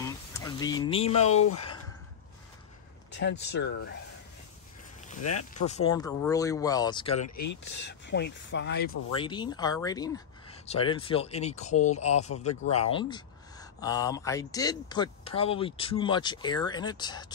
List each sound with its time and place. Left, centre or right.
0.0 s speech: centre
1.4 s speech: left
3.1 s speech: left
5.2 s speech: left
5.7 s speech: centre
7.2 s speech: left
7.8 s speech: left
9.1 s speech: centre